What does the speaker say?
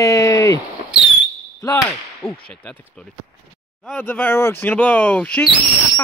Fly! Oh shit, that exploded. Now the fireworks are gonna blow. Shit!